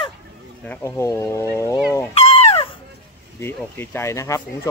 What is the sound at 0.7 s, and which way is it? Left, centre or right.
Speech, centre.